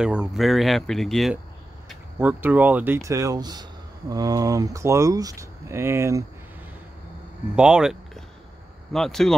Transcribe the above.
They were very happy to get. Worked through all the details, closed, and bought it not too long.